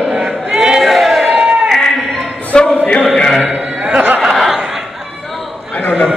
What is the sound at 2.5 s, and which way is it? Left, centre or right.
Music, centre.